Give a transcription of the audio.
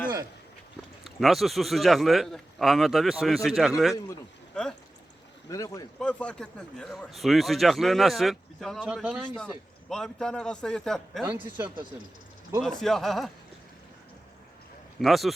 Nasıl su sıcaklığı? Ahmet abi, suyun sıcaklığı. Koyayım bunu. He? Nereye koyayım? Koy, fark etmez bir yere koy. Suyun sıcaklığı nasıl? Bir tane al, iki üç Çantan hangisi? tane. Bana bir tane kalsa yeter. He? Hangisi çanta senin? Bu mu? Ha, siyah ha. Nasıl?